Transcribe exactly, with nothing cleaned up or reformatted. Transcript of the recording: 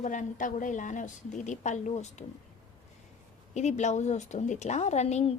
Over అంతా కూడా ఇలానే వస్తుంది. ఇది పళ్ళు వస్తుంది, ఇది బ్లౌజ్ వస్తుంది ఇట్లా రన్నింగ్.